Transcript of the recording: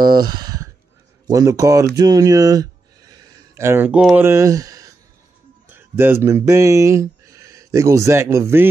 Wendell Carter Jr., Aaron Gordon, Desmond Bane. They go Zach LaVine.